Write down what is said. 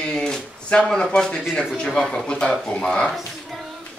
Seamănă foarte bine cu ce v-am făcut acum.